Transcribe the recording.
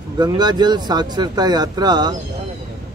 गंगा जल साक्षरता यात्रा।